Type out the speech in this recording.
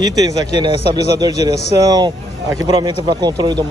Itens aqui, né? Estabilizador de direção, aqui provavelmente para controle do